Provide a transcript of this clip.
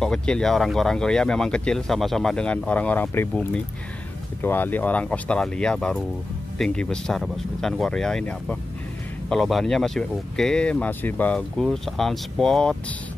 Kok kecil ya, orang-orang Korea memang kecil, sama-sama dengan orang-orang pribumi, kecuali orang Australia baru tinggi besar bosku. Dan Korea ini apa? Kalau bahannya masih oke, masih bagus, unspot.